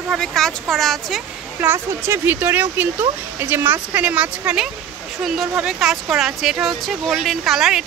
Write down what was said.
ভাবে কাজ করা আছে, প্লাস হচ্ছে ভিতরেও কিন্তু এই যে মাঝখানে মাঝখানে সুন্দরভাবে কাজ করা আছে। এটা হচ্ছে গোল্ডেন কালার।